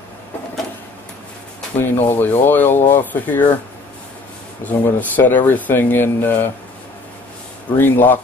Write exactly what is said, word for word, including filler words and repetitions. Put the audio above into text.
Clean all the oil off of here, because I'm going to set everything in uh, green lock.